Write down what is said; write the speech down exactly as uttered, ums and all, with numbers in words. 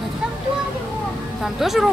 Там тоже робот. Там тоже робот?